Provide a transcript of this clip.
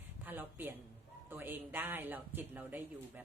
ถ้าเราเปลี่ยนตัวเองได้เราจิตเราได้อยู่แบบ